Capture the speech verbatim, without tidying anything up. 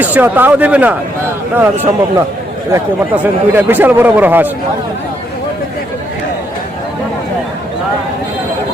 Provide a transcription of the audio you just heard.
তাও দেবে না, না না, সম্ভব না। দেখতে পারতেছেন দুইটা বিশাল বড় বড় হাঁস।